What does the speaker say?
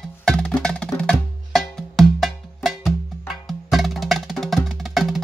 (no speech)